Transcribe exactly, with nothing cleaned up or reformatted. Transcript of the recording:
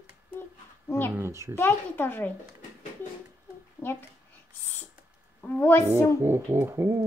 Нет, Ничего себе. Пять этажей. Нет, восемь. Охо-хо-хо.